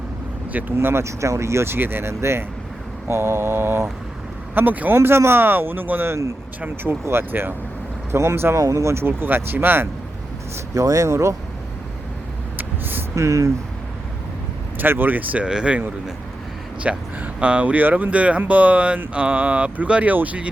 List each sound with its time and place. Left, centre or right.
0.8 s speech: right
1.0 s speech: right
4.5 s speech: right
4.9 s speech: right
7.0 s speech: right
8.1 s speech: right
8.5 s speech: right
9.0 s speech: right
11.0 s speech: right
12.5 s vehicle: right
13.1 s speech: right
14.8 s speech: right
15.4 s speech: right
16.8 s speech: right